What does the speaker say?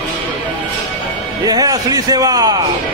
ये है असली सेवा।